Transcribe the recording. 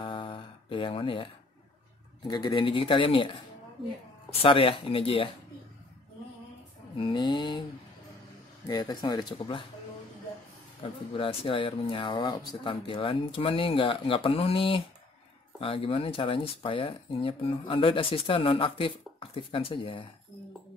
Pilih yang mana ya? Agak gedean dikit kali ya, Mi ya? Iya. Besar ya, ini aja ya. Ini gaya teks udah cukup lah. Konfigurasi layar menyala, opsi tampilan. Cuman nih nggak penuh nih. Nah, gimana caranya supaya ininya penuh? Android Assistant non aktif, aktifkan saja.